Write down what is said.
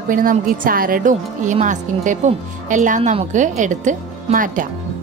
പിന്നെ നമുക്ക് ഈ ചരടും ഈ മാസ്കിംഗ് ടേപ്പും എല്ലാം നമുക്ക് എടുത്ത് മാറ്റാം.